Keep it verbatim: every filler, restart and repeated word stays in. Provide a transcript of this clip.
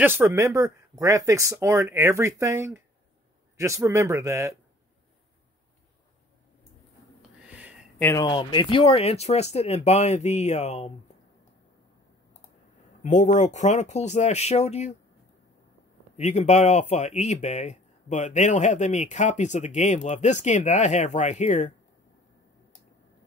Just remember, graphics aren't everything. Just remember that. And um, if you are interested in buying the um, Moro Chronicles that I showed you, you can buy it off uh, eBay, but they don't have that many copies of the game left. This game that I have right here,